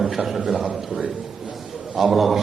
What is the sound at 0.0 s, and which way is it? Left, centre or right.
A man's voice, centre.